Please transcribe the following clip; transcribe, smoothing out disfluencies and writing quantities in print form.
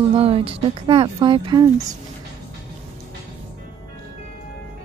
Large. Look at that, £5.